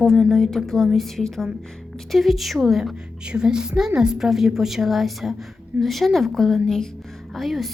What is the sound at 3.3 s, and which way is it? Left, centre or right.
A woman's voice, centre.